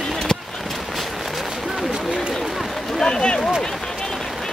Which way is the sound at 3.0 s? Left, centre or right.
Left.